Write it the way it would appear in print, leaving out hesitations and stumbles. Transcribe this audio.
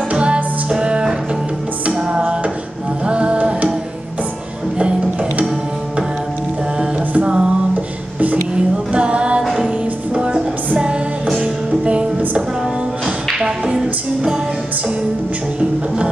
Blessed her insides. Then you hang up the phone and feel badly for upsetting things. Crawl back into bed to dream.